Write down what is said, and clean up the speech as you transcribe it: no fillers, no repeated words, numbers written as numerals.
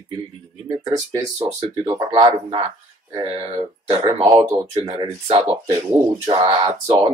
Villini, mentre spesso ho sentito parlare un terremoto generalizzato a Perugia, a zone.